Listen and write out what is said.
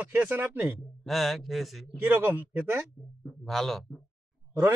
খেয়েছেন আপনি? হ্যাঁ, খেয়েছি। কিরকম খেতে? ভালো। রনি।